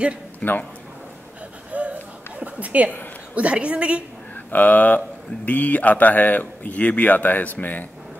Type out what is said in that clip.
No. उधार की जिंदगी। डी आता है, ये भी आता है इसमें।